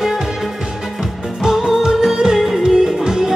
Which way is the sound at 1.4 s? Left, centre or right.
Centre.